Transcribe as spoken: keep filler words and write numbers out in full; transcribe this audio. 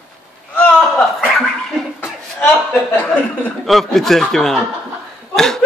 Upp i täcket med han.